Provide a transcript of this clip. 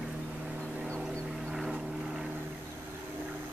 (no speech)